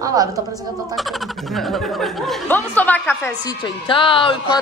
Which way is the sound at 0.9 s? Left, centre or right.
Centre.